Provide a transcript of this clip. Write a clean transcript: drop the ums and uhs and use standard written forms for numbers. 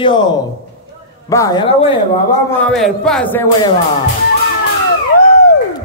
Yo. Vaya la hueva, vamos a ver, pase hueva.